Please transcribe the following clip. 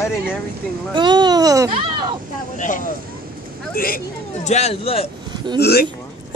And everything. Look. Oh. Jazz, look.